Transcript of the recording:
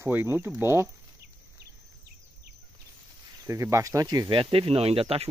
Foi muito bom. Teve bastante inverno. Teve não, ainda tá chovendo.